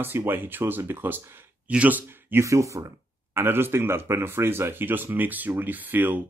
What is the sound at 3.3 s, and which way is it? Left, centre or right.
Speech, right.